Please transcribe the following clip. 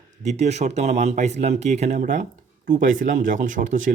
দ্বিতীয় শর্তে আমরা মান পাইছিলাম কি, এখানে আমরা 2 পাইছিলাম যখন শর্ত ছিল।